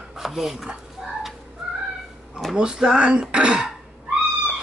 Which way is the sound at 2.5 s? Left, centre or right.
Centre.